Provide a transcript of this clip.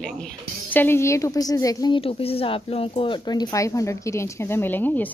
मिलेगी। चलिए ये टू पीसेस देख लें। ये टू पीसेस आप लोगों को 2500 की रेंज के अंदर मिलेंगे। ये।